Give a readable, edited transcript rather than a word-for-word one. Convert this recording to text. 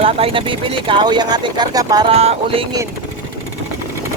Wala tayong nabibili, kahoy ang ating karga para ulingin.